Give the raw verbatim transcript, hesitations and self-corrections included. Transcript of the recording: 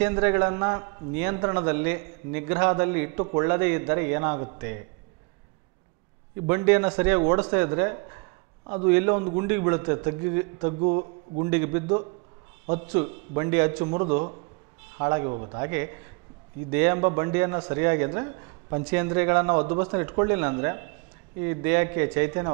ಪಂಚೇಂದ್ರಿಯಗಳನ್ನು ನಿಯಂತ್ರಣದಲ್ಲಿ, ನಿಗ್ರಹದಲ್ಲಿ ಇಟ್ಟುಕೊಳ್ಳದೇ ಇದ್ದರೆ ಏನಾಗುತ್ತೆ? ಈ ಬಂಡಿಯನ್ನು ಸರಿಯಾಗಿ ಓಡಿಸ್ತಾ ಇದ್ದರೆ ಅದು ಎಲ್ಲೋ ಒಂದು ಗುಂಡಿಗೆ ಬೀಳುತ್ತೆ, ತಗ್ಗಿಗೆ ತಗ್ಗು ಗುಂಡಿಗೆ ಬಿದ್ದು ಅಚ್ಚು ಬಂಡಿ ಅಚ್ಚು ಮುರಿದು ಹಾಳಾಗಿ ಹೋಗುತ್ತೆ. ಹಾಗೆ ಈ ದೇಹ ಎಂಬ ಬಂಡಿಯನ್ನು ಸರಿಯಾಗಿ, ಅಂದರೆ ಪಂಚೇಂದ್ರಿಯಗಳನ್ನು ಹದ್ದುಬಸ್ತಿನಲ್ಲಿ ಇಟ್ಕೊಳ್ಳಿಲ್ಲ ಅಂದರೆ ಈ ದೇಹಕ್ಕೆ ಚೈತನ್ಯ.